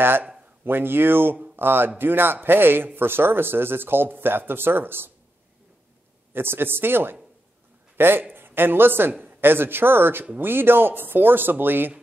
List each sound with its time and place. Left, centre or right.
0.7 s a man's voice: right
6.3 s a man's voice: right